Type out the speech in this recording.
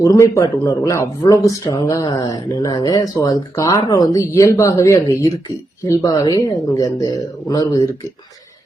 ஒருமைப்பாட்டு உணர்வுல அவ்வளவு ஸ்ட்ராங்கா நின்னாங்க. ஸோ அதுக்கு காரணம் வந்து இயல்பாகவே அங்க இருக்கு, இயல்பாகவே அங்க அந்த உணர்வு இருக்கு.